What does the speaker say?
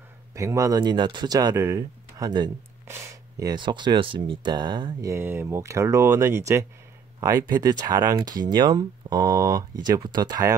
100만 원이나 투자를 하는, 예, 석수였습니다. 예, 뭐 결론은 이제 아이패드 자랑 기념, 이제부터 다양한